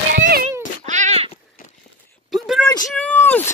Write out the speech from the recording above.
Poop in my shoes!